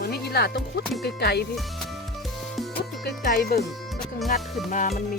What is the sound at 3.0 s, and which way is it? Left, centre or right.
Speech, left.